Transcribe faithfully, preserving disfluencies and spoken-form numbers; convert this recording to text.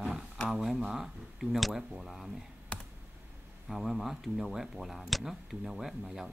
R one မှာ two network ပေါ်လာမယ်။ R one မှာ two network ပေါ်လာမယ်နော်။ two network မှာရောက်